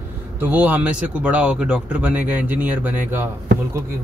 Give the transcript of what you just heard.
तो वो हम में से कोई बड़ा होकर डॉक्टर बनेगा, इंजीनियर बनेगा, मुल्कों की।